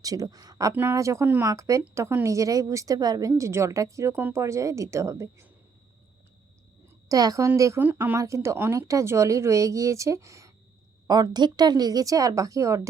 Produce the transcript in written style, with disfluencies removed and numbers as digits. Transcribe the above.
ছিল। আপনারা যখন মাখবেন তখন নিজেরাই বুঝতে পারবেন যে জলটা কীরকম পর্যায়ে দিতে হবে। তো এখন দেখুন আমার কিন্তু অনেকটা জলই রয়ে গিয়েছে, অর্ধেকটা লেগেছে আর বাকি অর্ধেক।